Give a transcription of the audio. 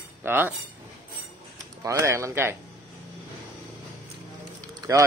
Đó. Mở cái đèn lên cây. Rồi.